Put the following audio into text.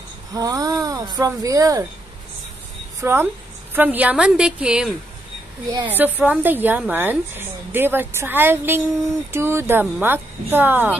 From where? From Yemen they came. Yeah. So from the Yemen, they were traveling to the Makkah.